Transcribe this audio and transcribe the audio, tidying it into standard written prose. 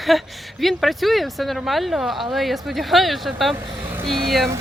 Він працює, все нормально, але я сподіваюся, що там і.